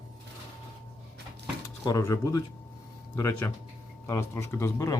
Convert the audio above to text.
Скоро вже будуть. До речі, зараз трошки дозбираємо.